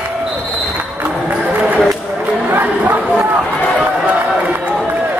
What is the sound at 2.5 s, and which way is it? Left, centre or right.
Chatter, right.